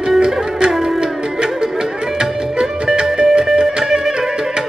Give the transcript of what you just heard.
(no speech)